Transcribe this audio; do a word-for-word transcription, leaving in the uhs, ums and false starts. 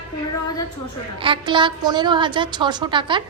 পনেরো হাজার ছশো টাকা। এক লাখ পনেরো হাজার ছশো টাকার।